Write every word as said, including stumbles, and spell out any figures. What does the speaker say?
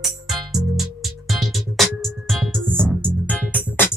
(no speech)